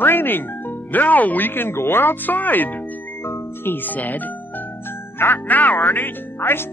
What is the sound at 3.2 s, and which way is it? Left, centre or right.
Music, left.